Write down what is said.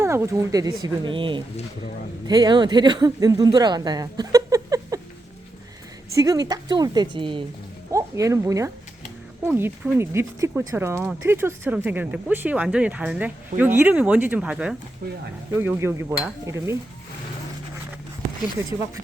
하고 좋을 때지 지금이. 눈 돌아가는. 대려 눈 돌아간다 야. 지금이 딱 좋을 때지. 어? 얘는 뭐냐? 꼭 잎은 립스틱 꽃처럼 트리초스처럼 생겼는데 꽃이 완전히 다른데? 여기 이름이 뭔지 좀 봐줘요. 호야 아니야? 여기 뭐야? 이름이? 지금 지금 막.